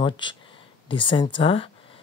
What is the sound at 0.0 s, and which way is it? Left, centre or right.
Speech, centre.